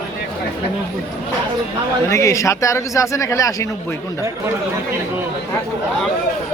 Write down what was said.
মানে কি সাথে আরো কিছু আছে না খালি 80-90 কোনটা?